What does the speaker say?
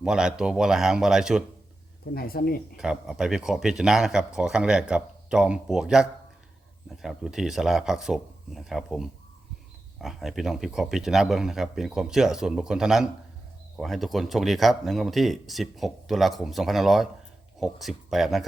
บ่หลายตัวบ่หลายหางบ่หลายชุด เพิ่นให้ซ้ำนี่ ครับเอาไปพิเคราะห์พิจารณานะครับ ขอครั้งแรกกับจอมปลวกยักษ์นะครับอยู่ที่ศาลาพักศพนะครับผม อ่ะให้พี่น้องพิเคราะห์พิจารณาเบิ้งนะครับ เป็นความเชื่อส่วนบุคคลเท่านั้น ขอให้ทุกคนโชคดีครับในวันที่ 16 ตุลาคม 2568 นะครับ